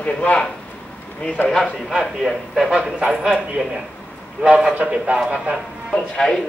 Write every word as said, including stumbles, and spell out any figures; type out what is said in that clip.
เห็นว่า มีศักยภาพ สี่สิบห้า เตียง แต่พอถึง สามสิบห้า เตียงเนี่ย เราทำ step down ครับท่านต้องใช้